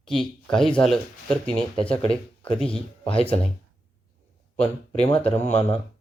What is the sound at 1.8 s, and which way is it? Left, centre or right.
Speech, left.